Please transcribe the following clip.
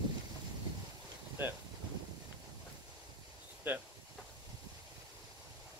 Step. Step.